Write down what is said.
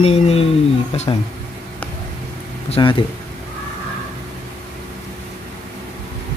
Ini pasang. Pasang adik.